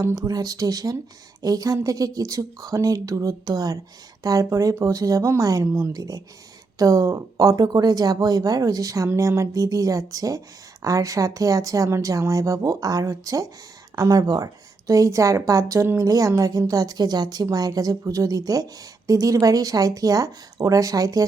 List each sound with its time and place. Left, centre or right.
0.2 s a woman's voice: right
17.4 s a woman's voice: right